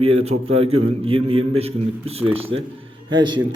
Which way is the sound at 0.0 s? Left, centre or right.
Right.